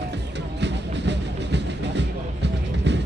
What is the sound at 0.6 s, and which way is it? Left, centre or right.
Music, right.